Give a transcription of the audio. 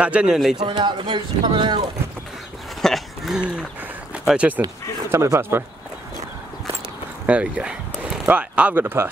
Nah, genuinely. Coming out, the moves coming out. Hey Tristan, tell me the purse, bro. There we go. Right, I've got the purse.